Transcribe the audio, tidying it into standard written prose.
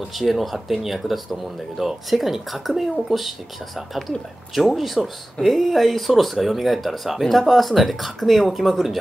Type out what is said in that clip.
知恵の発展に役立つと思うんだけど、世界に革命を起こしてきたさ、例えばよ、ジョージ・ソロス、AI ソロスが蘇ったらさ、メタバース内で革命を起きまくるんじゃ